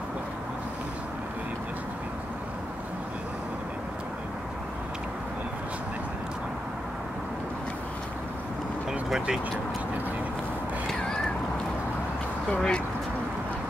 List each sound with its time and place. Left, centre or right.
12.5 s speech: centre